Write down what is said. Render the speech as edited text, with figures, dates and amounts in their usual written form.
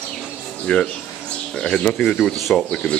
Yet, I had nothing to do with the salt lick in the